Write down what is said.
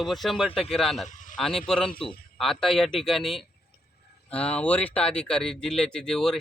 100% राहणार. आणि परंतु आता या ठिकाणी वरिष्ठ अधिकारी, जिल्ह्याचे जे वरिष्ठ.